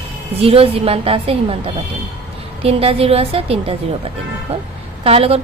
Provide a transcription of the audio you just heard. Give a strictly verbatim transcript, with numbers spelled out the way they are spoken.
Zero' যিমানটা আছে সিমানটা পাতিম। তিনিটা জিৰ' আছে, তিনিটা জিৰ' পাতিলোঁ, হ'ল। কাৰ লগত?